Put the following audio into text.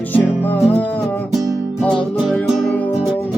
Başıma ağlıyorum.